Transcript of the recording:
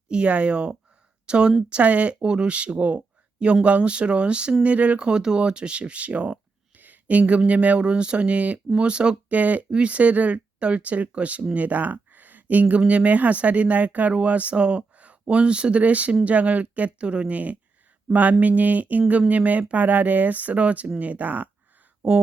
위하여 전차에 오르시고 영광스러운 승리를 거두어 주십시오. 임금님의 오른손이 무섭게 위세를 떨칠 것입니다. 임금님의 화살이 날카로워서 원수들의 심장을 꿰뚫으니 만민이 임금님의 발 아래 쓰러집니다. 오.